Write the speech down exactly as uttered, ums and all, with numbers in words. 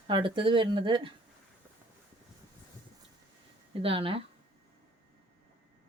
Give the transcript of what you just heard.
അടുത്തത് വരുന്നത് ഇതാണ്.